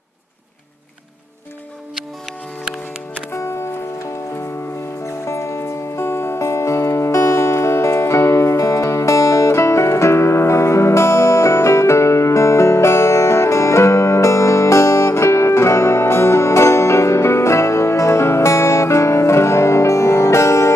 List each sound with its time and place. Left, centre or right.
3.3 s music: left
5.2 s music: left